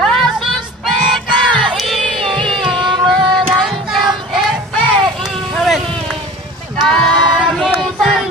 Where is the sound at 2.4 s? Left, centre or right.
Right.